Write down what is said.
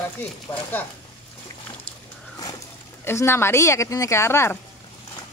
Aquí, para acá. Es una amarilla que tiene que agarrar.